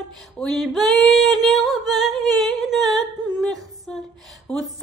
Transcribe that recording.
والبيني وبينك نخسر.